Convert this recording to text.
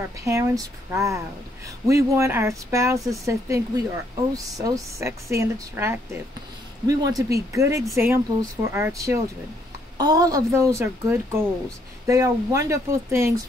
Our parents proud. We want our spouses to think we are oh so sexy and attractive. We want to be good examples for our children. All of those are good goals. They are wonderful things.